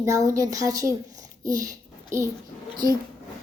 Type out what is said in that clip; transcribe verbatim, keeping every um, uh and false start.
나오면 다시 이, 이, 직.